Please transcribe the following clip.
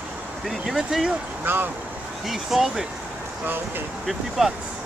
Did he give it to you? No. He sold it. Oh, okay. $50.